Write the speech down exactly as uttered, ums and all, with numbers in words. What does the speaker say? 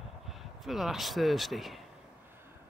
For the last Thursday.